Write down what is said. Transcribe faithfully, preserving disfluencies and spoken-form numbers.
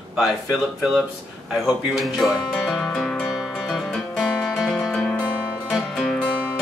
By Philip Phillips. I hope you enjoy.